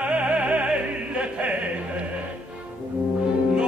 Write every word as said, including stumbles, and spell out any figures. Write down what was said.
Belle Tebe.